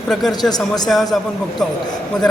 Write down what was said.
प्रकारच्या समस्या आज आपण बघतो आहोत. मग.